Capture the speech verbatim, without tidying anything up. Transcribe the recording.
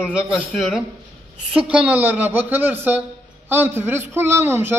Uzaklaştırıyorum. Su kanallarına bakılırsa antifriz kullanmamış.